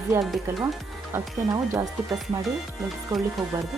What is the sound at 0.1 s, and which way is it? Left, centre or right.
Speech, centre.